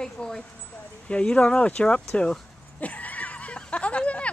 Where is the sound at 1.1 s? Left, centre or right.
Left.